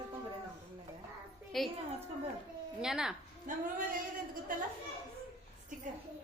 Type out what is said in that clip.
ಏಯ್. ಜ್ಞಾನ. ನಮ್ಮ ರೂಮಲ್ಲಿ ಎಲ್ಲಿದೆ ಅಂತ ಗೊತ್ತಲ್ಲ ಸ್ಟಿಕ್ಕರ್.